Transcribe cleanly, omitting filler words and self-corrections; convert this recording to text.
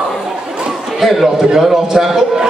Hand it off the gun, off tackle.